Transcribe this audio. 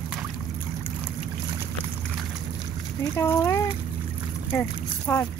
$3. Here, Todd.